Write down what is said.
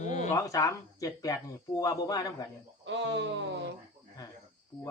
2378 นี่ ปู่ว่าบ่มานำกัน โอ้ ปู่ว